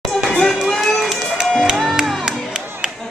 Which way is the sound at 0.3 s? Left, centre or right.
Centre.